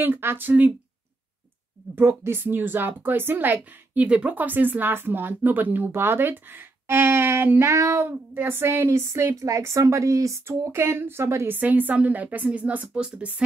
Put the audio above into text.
Actually broke this news up, because it seemed like if they broke up since last month, nobody knew about it. And now they're saying it slipped, like somebody is talking, somebody is saying something that person is not supposed to be saying.